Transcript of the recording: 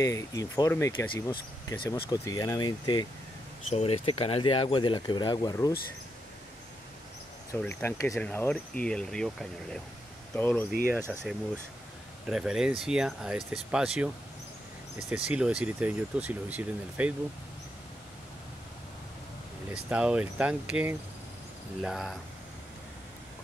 Informe que hacemos cotidianamente sobre este canal de aguas de la quebrada Guarrús, sobre el tanque serenador y el río Cañonlejo. Todos los días hacemos referencia a este espacio. Este sí lo decir en YouTube, sí lo decir en el Facebook. El estado del tanque, la